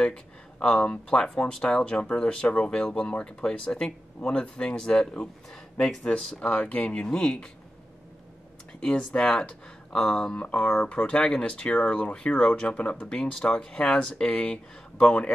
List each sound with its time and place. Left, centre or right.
0.0 s speech: left
6.0 s speech: left
8.7 s speech: left
10.3 s speech: left
12.7 s speech: left
13.0 s speech: centre